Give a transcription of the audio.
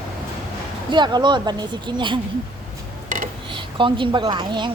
เลือกเอาโลดบัดนี้สิกินหยัง ของกินบักหลายแฮง